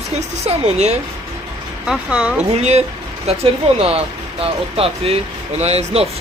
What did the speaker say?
Wszystko jest to samo, nie? Aha. Ogólnie ta czerwona, ta od taty, ona jest nowsza.